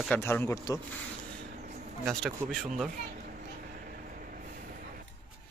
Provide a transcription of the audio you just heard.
আকার ধারণ করতো। গাছটা খুবই সুন্দর।